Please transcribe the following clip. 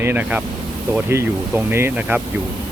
นี้นะครับ ตัวที่อยู่ตรงนี้นะครับอยู่